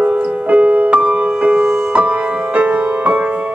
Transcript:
(no speech)